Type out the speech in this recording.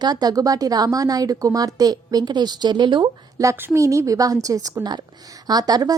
దగ్గుబాటి రామానాయుడు కుమార్తె వెంకటేష్ చెల్లెలు లక్ష్మిని వివాహం చేసుకున్నారు. ఆ తర్వాత